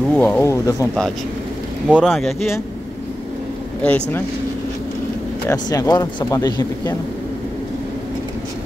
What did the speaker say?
Ó, da vontade. Morango é aqui, é? É esse, né? É assim agora, essa bandejinha pequena.